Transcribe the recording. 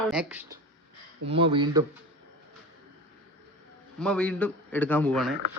Next ഉമ്മ വീണ്ടും എടുക്കാൻ പോവാണ്.